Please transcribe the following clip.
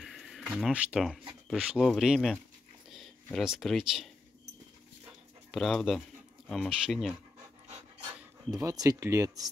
Ну что, пришло время раскрыть правду о машине. 20 лет.